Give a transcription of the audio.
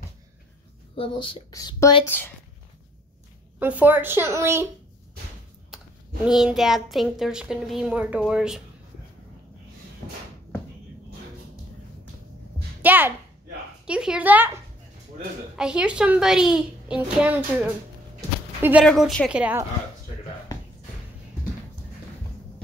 Level 6. But unfortunately, me and Dad think there's going to be more doors. Dad, Yeah. do you hear that? What is it? I hear somebody in Cameron's room. We better go check it out. All right, let's check it out.